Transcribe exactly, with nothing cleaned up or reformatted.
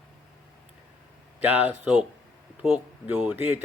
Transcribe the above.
จะสุขทุกข์อยู่ที่